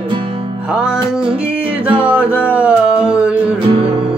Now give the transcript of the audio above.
Hangi dağda ölürüm?